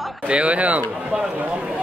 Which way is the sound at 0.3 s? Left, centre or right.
Right.